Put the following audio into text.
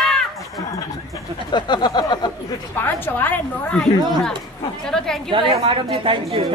पांच चौहान है, नोरा आई नोरा। चलो thank you. Madam ji, thank you.